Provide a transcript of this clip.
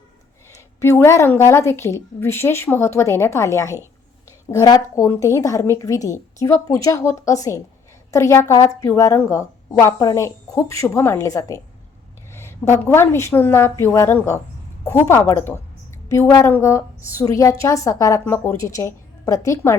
पिवळ्या रंगाला देखील विशेष महत्त्व देण्यात आले आहे. घरात कोणतेही धार्मिक विधी किंवा पूजा होत असेल तर या काळात पिवळा रंग वापरणे खूप शुभ मानले जाते. भगवान विष्णूंना पिवळा रंग खूप आवडतो. पिवळा रंग सूर्याच्या सकारात्मक ऊर्जेचे प्रतीक मानले.